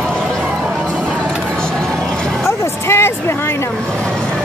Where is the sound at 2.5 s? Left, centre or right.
Left.